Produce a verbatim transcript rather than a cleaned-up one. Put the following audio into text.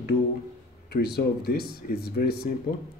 Do to resolve this is very simple.